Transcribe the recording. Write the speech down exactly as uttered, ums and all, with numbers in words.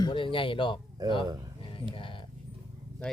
บ่ได้ใหญ่ดอก เออ เนาะอ่าก็